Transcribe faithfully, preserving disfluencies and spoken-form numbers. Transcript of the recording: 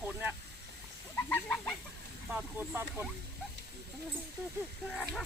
คนเนี่ย ตอดคนตอดคน